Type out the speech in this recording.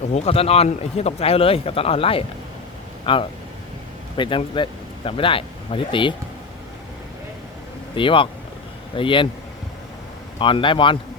โอ้โหกัปตันออนไอ้ที่ตกใจเลยกัปตันออนไล่ เอา เป็ดยัง จับไม่ได้มาที่ตี ตีบอก ใจเย็น อ่อนได้บอล